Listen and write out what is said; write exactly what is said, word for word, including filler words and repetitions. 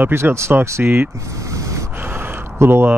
He's got stock seat, little uh,